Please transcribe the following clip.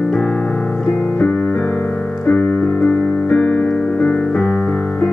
(no speech)